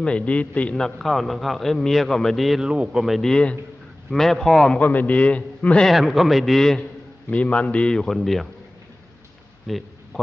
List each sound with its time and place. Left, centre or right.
0.0 s a man's voice: centre
0.7 s a man's voice: centre
2.7 s speech: centre
3.2 s a man's voice: centre
4.7 s a man's voice: left
5.9 s a man's voice: centre
7.2 s a man's voice: centre
9.7 s a sound: centre